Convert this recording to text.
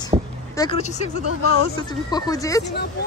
Я, короче, всех задолбала с этим похудеть.